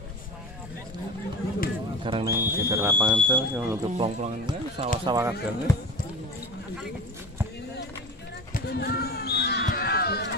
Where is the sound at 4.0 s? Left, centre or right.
Right.